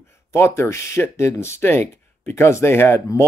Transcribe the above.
thought their shit didn't stink because they had